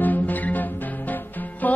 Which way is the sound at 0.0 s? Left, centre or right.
Left.